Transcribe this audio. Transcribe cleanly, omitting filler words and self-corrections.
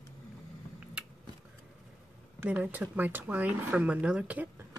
Then I took my twine from another kit.